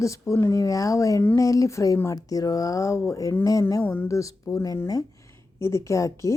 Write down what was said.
Spoon ನೀವು ಯಾವ ಎಣ್ಣೆಯಲ್ಲಿ ಫ್ರೈ ಮಾಡ್ತೀರೋ ಆ ಎಣ್ಣೆಯನ್ನೇ ಒಂದು ಸ್ಪೂನ್ ಎಣ್ಣೆ ಇದಕ್ಕೆ ಹಾಕಿ.